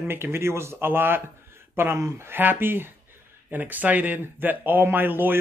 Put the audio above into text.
Making videos a lot, but I'm happy and excited that all my loyal